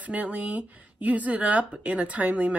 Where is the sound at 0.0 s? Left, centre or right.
Right.